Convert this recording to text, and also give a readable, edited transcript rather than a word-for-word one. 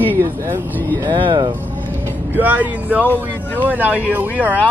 It's MGM. You already know what we're doing out here. We are out.